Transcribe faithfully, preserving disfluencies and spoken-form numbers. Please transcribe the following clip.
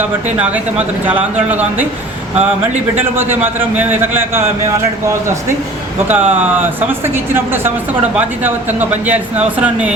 కాబట్టి నాకైతే మాత్రం చాలా ఆందోళనగా ఉంది. ఆ, మళ్ళీ బిడ్డలు పోతే మాత్రం మేము ఎతకలేక మేము అల్లడిపోవాల్సి వస్తుంది. ఒక సంస్థకి ఇచ్చినప్పుడు సంస్థ కూడా బాధ్యతాయుతంగా పనిచేయాల్సిన అవసరాన్ని.